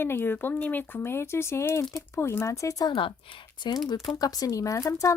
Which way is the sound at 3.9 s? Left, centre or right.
Left.